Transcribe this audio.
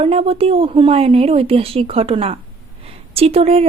কর্ণাবতী ও হুমায়ুনের ঐতিহাসিক ঘটনা। চিতোরের।